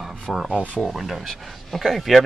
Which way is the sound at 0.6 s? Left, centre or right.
Right.